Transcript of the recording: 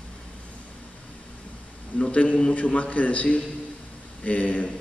No tengo mucho más que decir.